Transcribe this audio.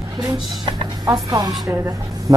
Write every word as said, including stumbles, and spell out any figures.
Pirinç az kalmıştı evde.